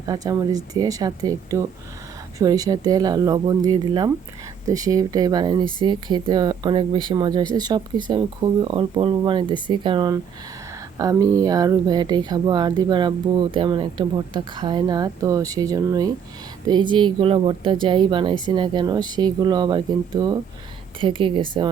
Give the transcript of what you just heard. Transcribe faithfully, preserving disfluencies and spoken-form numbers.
কাঁচামরিচ দিয়ে সাথে একটু সরিষার তেল আর লবণ দিয়ে দিলাম। তো সেইটাই বানিয়ে নিছি, খেতে অনেক বেশি মজা হয়েছে। সব কিছু আমি খুবই অল্প অল্প বানাইতেছি, কারণ আমি আর ওই ভাইয়াটাই খাবো, আর দিবার আব্বু তেমন একটা ভর্তা খায় না, তো সেই জন্যই। তো এই যে এইগুলো ভর্তা যাই বানাইছি না কেন সেইগুলো আবার কিন্তু থেকে গেছে।